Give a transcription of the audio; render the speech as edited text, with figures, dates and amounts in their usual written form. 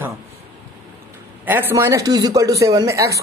X minus 2 is equal to 7 में x।